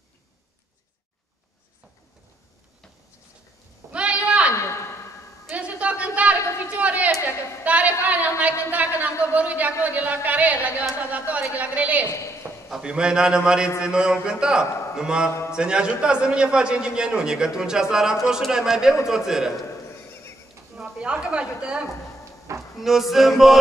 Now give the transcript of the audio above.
Măi, Ioane, cântă o cântare cu ficiorii ăștia, că tare fain am mai cântat când am coborât de acolo, de la Careja, de la Sazatoare, de la Grelești. Apoi, măi, nană Mariță, noi om cânta, numai să ne ajutați să nu ne facem ghimnenune, că atunci seara am fost și noi mai beuți o țără. Nu, pe ia că vă ajutăm. Nu sunt.